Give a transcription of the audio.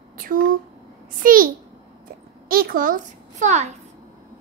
2c equals 5.